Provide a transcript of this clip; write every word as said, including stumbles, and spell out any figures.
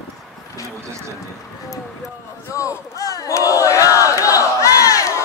보지 못했을 텐데. 보여줘!